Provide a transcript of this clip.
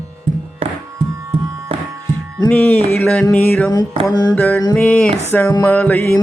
நீல நிறம் கொண்ட நேசமலை.